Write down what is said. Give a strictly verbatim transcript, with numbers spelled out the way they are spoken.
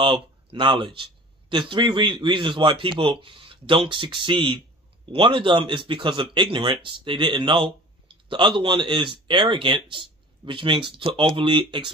Of knowledge. There's three re- reasons why people don't succeed. One of them is because of ignorance. They didn't know. The other one is arrogance, which means to overly